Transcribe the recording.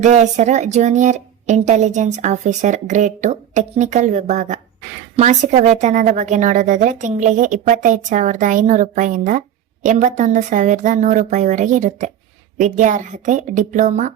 ಹುದ್ದೆ ಹೆಸರು Junior Intelligence Officer Grade 2, Technical ವಿಭಾಗ. ಮಾಸಿಕ ವೇತನದ ಬಗ್ಗೆ ನೋಡೋದಾದ್ರೆ ತಿಂಗಳಿಗೆ 25,500 ರೂಪಾಯಿಯಿಂದ 81,100 ರೂಪಾಯಿವರೆಗೆ ಇರುತ್ತೆ. ವಿದ್ಯಾರ್ಹತೆ ಡಿಪ್ಲೊಮಾ.